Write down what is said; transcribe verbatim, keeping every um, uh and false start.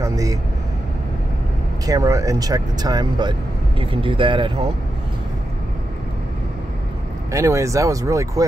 On the camera and check the time, but you can do that at home. Anyways, that was really quick.